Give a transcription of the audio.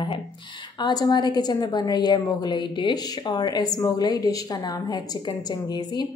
है। आज हमारे किचन में बन रही है मुगलई डिश और इस मुगलई डिश का नाम है चिकन चंगेज़ी।